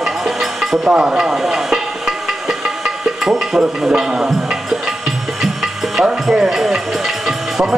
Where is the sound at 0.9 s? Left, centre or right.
Centre.